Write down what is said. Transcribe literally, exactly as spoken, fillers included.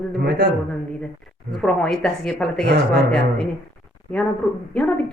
Kim aytadi? O'tirdim deydi. Zuhraxon ertasiga palataga chiqib Ha, ha, aytyapti. Yana bir yana bitta.